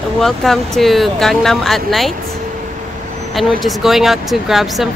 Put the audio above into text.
Welcome to Gangnam at night, and we're just going out to grab some